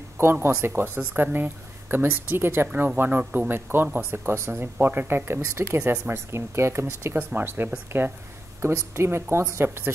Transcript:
कौन कौन से क्वेश्चंस करने हैं, केमिस्ट्री के चैप्टर नंबर 1 और 2 में कौन कौन से क्वेश्चंस इंपॉर्टेंट है, केमिस्ट्री की असेसमेंट स्कीम क्या है, केमिस्ट्री का स्मार्ट सिलेबस क्या है, केमिस्ट्री में कौन से चैप्टर से।